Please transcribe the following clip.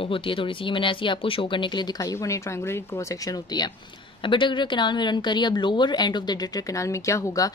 होती है थोड़ी सी, मैंने ऐसी आपको शो करने के लिए दिखाई है, वरना triangular cross section होती है। अब एडक्टर कैनाल में रन करिए। अब lower end of the adductor canal में क्या होगा?